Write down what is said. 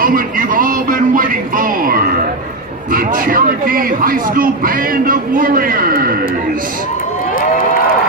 Moment you've all been waiting for. The Cherokee High School Band of Warriors.